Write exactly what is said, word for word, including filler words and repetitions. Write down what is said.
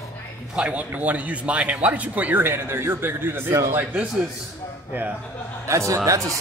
You probably won't want to use my hand. Why did you put your hand in there? You're a bigger dude than me. So, but like this is, Yeah. That's it. That's a.